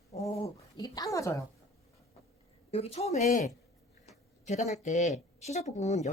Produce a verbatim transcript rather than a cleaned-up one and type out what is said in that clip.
어, 이게 딱 맞아요. 여기 처음에 재단할 때 시작 부분.